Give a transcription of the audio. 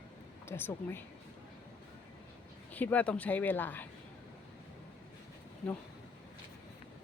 จะสุกไหม คิดว่าต้องใช้เวลา เนาะ